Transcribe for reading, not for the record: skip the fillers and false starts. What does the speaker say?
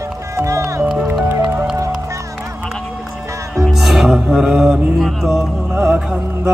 사람이 떠나간다.